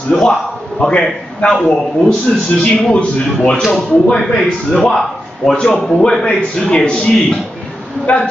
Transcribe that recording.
磁化。OK，那我不是磁性物质，我就不会被磁化，我就不会被磁铁吸引。但